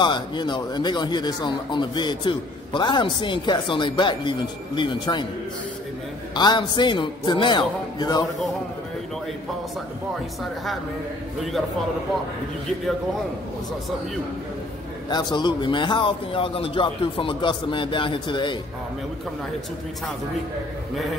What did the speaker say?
You know, and they're gonna hear this on the vid too. But I haven't seen cats on their back leaving training. Hey, man. I haven't seen them to now. You know. Go home, man. You know, hey, Paul set the bar. He set it high, man. You know, you gotta follow the bar. If you get there, go home. It's up to you. Absolutely, man. How often y'all gonna drop through from Augusta, man, down here to the A? Oh, man, we coming out here 2-3 times a week, man.